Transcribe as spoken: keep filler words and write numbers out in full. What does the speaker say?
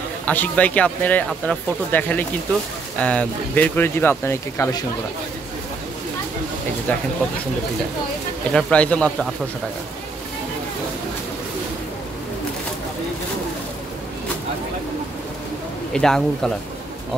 আশিক ভাইকে আপনারা আপনারা ফটো দেখালে কিন্তু বের করে দিবে আপনার এই কালেকশনগুলো। এই যে দেখেন কত সুন্দর ডিজাইন, এটার প্রাইসও মাত্র আঠারোশো টাকা। এটা আঙুর কালার।